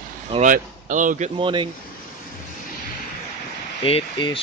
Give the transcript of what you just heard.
Alright, hello, good morning. It is